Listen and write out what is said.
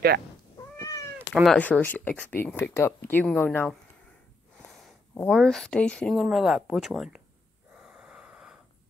Yeah. I'm not sure she likes being picked up. You can go now. Or stay sitting on my lap. Which one?